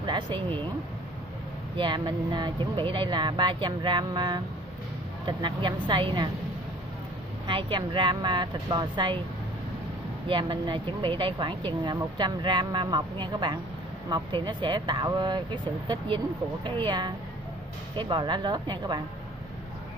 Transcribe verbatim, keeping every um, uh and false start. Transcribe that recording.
Đã xay nhuyễn. Và mình chuẩn bị đây là ba trăm gam thịt nạc dăm xay nè, hai trăm gam thịt bò xay, và mình chuẩn bị đây khoảng chừng một trăm gam mọc nha các bạn. Mọc thì nó sẽ tạo cái sự kết dính của cái cái bò lá lốt nha các bạn.